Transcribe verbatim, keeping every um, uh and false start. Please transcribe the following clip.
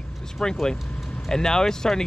sprinkling, and now it's starting to